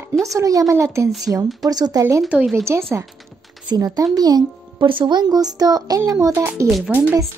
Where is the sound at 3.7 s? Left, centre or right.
Right.